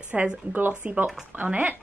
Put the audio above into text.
It says Glossybox on it.